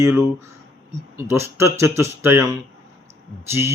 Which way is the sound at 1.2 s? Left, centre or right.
Centre.